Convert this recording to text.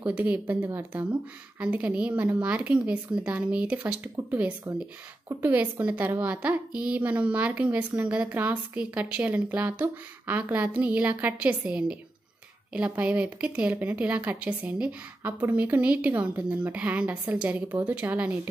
కొద్దిగా ఇబ్బంది పడతాము. అందుకని మనం మార్కింగ్ వేసుకున్న దాని మీద ఫస్ట్ కుట్టు వేసుకోండి. కుట్టు వేసుకున్న తర్వాత ఈ మనం మార్కింగ్ వేసుకున్నాం కదా క్రాస్కి కట్ చేయాలని క్లాత్, ఆ క్లాత్ని ఇలా కట్ చేసేయండి. ఇలా పై వైపుకి తేలిపోయినట్టు ఇలా కట్ చేసేయండి. అప్పుడు మీకు నీట్గా ఉంటుందన్నమాట. హ్యాండ్ అస్సలు జరిగిపోదు, చాలా నీట్గా.